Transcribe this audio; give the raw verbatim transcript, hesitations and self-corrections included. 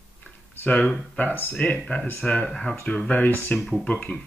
So that's it. That is uh, how to do a very simple booking.